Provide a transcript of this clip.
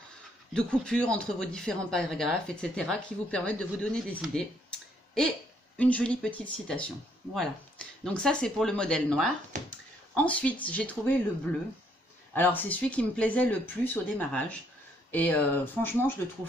de coupure entre vos différents paragraphes, etc., qui vous permettent de vous donner des idées. Et une jolie petite citation. Voilà. Donc ça, c'est pour le modèle noir. Ensuite, j'ai trouvé le bleu. Alors, c'est celui qui me plaisait le plus au démarrage. Et franchement, je le trouve